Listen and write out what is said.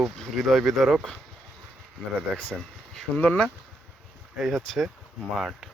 হৃদয় বিদারক, আপনারা দেখছেন সুন্দর না? এই হচ্ছে মাঠ।